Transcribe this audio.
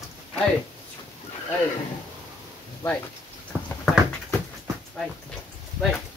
Aí. Aí. Vai. Vai. Vai. Vai.